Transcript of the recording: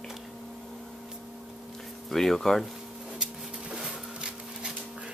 Video card.